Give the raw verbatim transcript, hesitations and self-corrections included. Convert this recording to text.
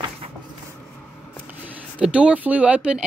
The door flew open.